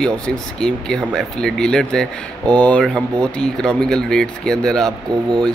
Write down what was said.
Housing scheme के हम affiliate dealers हैं और हम बहुत ही इकोनॉमिकल रेट्स के अंदर आपको वो।